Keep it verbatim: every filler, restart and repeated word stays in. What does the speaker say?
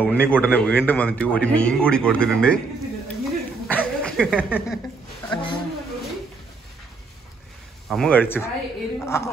ഉണ്ണിക്കൂട്ടനെ വീണ്ടും വന്നിട്ട് ഒരു മീൻ കൂടി കൊടുത്തിട്ടുണ്ട്. അമ്മ കഴിച്ചു.